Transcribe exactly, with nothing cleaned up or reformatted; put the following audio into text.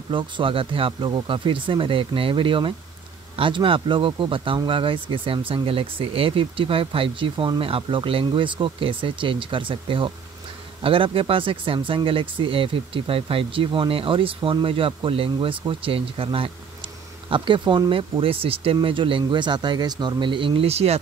लोग, स्वागत है आप लोगों का फिर से मेरे एक नए वीडियो में। आज मैं आप लोगों को बताऊंगा गाइस कि Samsung Galaxy A fifty five five G phone में आप लोग लैंग्वेज को कैसे चेंज कर सकते हो। अगर आपके पास एक Samsung Galaxy A fifty five five G phone है और इस फ़ोन में जो आपको लैंग्वेज को चेंज करना है, आपके फ़ोन में पूरे सिस्टम में जो लैंग्वेज आता है guys normally English ही आता।